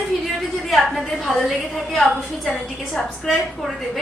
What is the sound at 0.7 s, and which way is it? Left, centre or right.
A woman's voice, centre.